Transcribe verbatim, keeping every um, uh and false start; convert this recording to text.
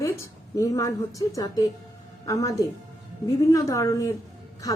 নির্মাণ হচ্ছে, যাতে আমাদের বিভিন্ন ধরনের।